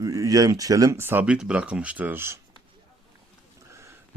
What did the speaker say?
Ya mütekellim sabit bırakılmıştır.